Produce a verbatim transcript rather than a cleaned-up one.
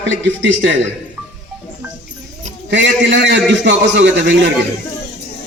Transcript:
ಮಕ್ಳಿಗೆ ಗಿಫ್ಟ್ ಇಷ್ಟ ಇದೆ? ಕೈ ಎತ್ತಿಲ್ಲ ಅಂದ್ರೆ ಇವತ್ತು ಗಿಫ್ಟ್ ವಾಪಸ್ ಹೋಗುತ್ತೆ ಬೆಂಗಳೂರಿಗೆ.